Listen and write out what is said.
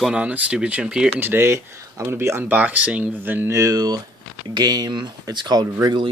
Going on? It's Stupid Chimp here, and today I'm going to be unboxing the new game. It's called Rigolly